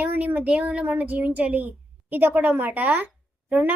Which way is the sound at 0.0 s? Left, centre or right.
Right.